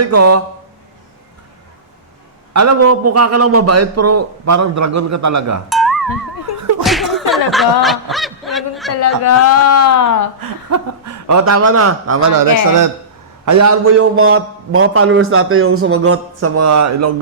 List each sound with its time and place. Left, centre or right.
0.0 s a man's voice: right
2.5 s a man's voice: right
5.6 s music: centre
6.8 s snicker: centre
8.9 s a man's voice: left
10.7 s a man's voice: right
12.4 s a man's voice: right